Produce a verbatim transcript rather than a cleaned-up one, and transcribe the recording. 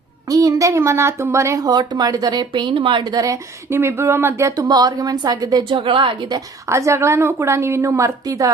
ಈ ಹಿಂದೆ ನಿಮ್ಮನ್ನ ತುಂಬಾನೇ ಹರ್ಟ್ ಮಾಡಿದ್ದಾರೆ, ಪೇನ್ ಮಾಡಿದ್ದಾರೆ. ನಿಮ್ಮಿಬ್ಬರ ಮಧ್ಯೆ ತುಂಬಾ ಆರ್ಗ್ಯುಮೆಂಟ್ಸ್ ಆಗಿದೆ, ಜಗಳ ಆಗಿದೆ. ಆ ಜಗಳನೂ ಕೂಡ ನೀವಿನ್ನೂ ಮರ್ತಿದ.